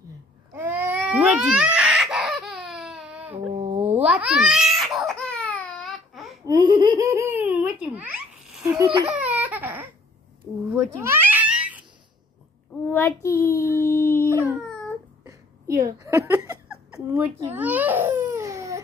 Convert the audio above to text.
Wajib. Wajib. Wajib. Wajib. Wajib. Ya. Wajib.